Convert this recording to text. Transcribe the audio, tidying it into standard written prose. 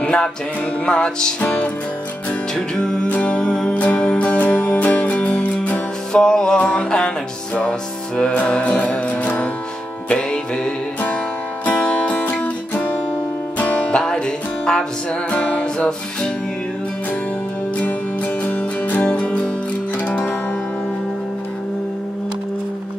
Nothing much to do, forlorn and exhausted, baby, by the absence of you.